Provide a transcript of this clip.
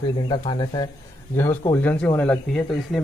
दिन तक खाने से जो है उसको उलझन सी होने लगती है। तो इसलिए।